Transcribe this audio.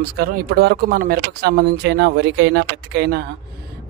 నమస్కారం. ఇప్పటి వరకు మనం మిరపకు సంబంధించి అయినా, వరికైనా, పత్తికైనా.